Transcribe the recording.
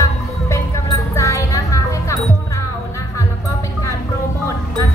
เป็นกำลังใจนะคะให้กับพวกเรานะคะ แล้วก็เป็นการโปรโมทนะคะ